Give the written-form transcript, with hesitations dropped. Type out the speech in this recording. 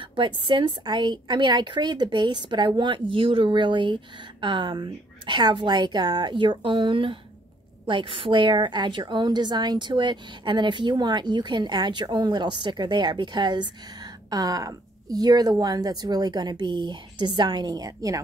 But since I mean, I created the base, but I want you to really have like your own like flair, add your own design to it. And then if you want, you can add your own little sticker there, because you're the one that's really going to be designing it.